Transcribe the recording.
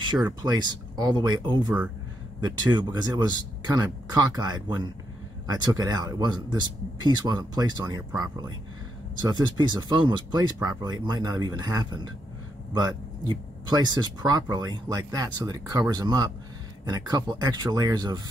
Sure to place all the way over the tube because it was kind of cockeyed when I took it out. It wasn't, this piece wasn't placed on here properly. So if this piece of foam was placed properly, it might not have even happened. But you place this properly like that so that it covers them up, and a couple extra layers of